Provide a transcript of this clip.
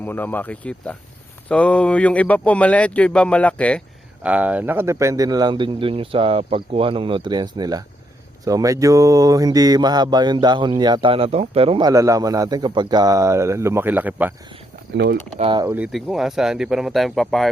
Mo na makikita. So, yung iba po maliit, yung iba malaki. Nakadepende na lang din dun yung sa pagkuha ng nutrients nila. So, medyo hindi mahaba yung dahon yata na to, pero malalaman natin kapag lumaki-laki pa. Ulitin ko nga, sa hindi pa naman tayo.